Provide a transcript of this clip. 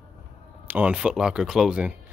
on Foot Locker closing.